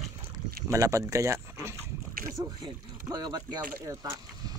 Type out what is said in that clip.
Malapad kaya. Kasuhin. Magabat-gabat ito ta.